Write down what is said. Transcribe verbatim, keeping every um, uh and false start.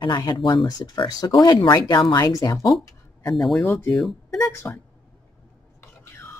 And I had one listed first. So go ahead and write down my example, and then we will do the next one.